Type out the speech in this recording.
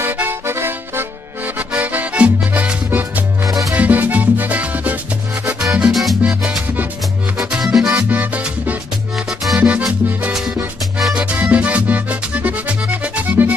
(no speech)